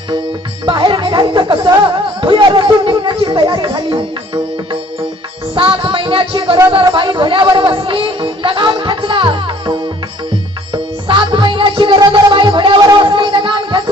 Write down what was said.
बाहेर निघायचं कसं? भुयारातून निघण्याची तयारी झाली. 7 महिन्याची गरोदर बाई घोड्यावर बसली, लगाम खेचला. 7 महिन्याची गरोदर बाई घोड्यावर बसली, लगाम.